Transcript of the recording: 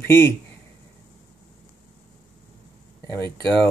There we go.